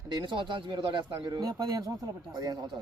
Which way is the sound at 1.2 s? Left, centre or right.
Right.